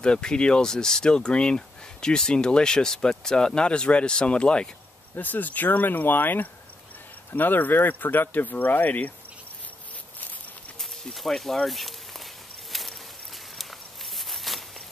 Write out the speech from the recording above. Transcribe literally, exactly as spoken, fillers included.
The petioles is still green, juicy and delicious, but uh, not as red as some would like. This is German wine, another very productive variety. See, quite large.